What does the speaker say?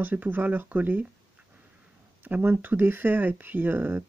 Je vais pouvoir le recoller. À moins de tout défaire et puis